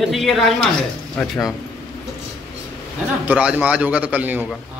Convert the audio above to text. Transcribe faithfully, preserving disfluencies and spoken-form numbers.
जैसे ये राजमा है। अच्छा, है ना, तो राजमा आज होगा तो कल नहीं होगा।